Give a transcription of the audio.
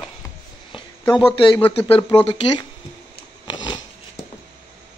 Então botei meu tempero pronto aqui.